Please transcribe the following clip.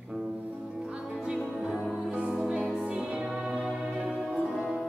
Cangi puru stu pensiero.